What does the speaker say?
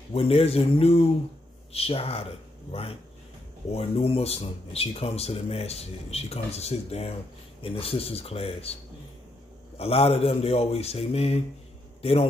When there's a new Shahadah, right, or a new Muslim, and she comes to the masjid, and she comes to sit down in the sisters' class, a lot of them, they always say, man, they don't